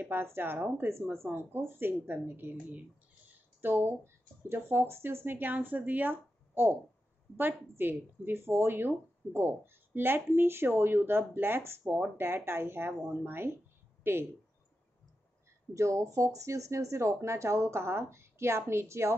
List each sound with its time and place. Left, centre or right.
0.0 s speech: right
15.7 s speech: right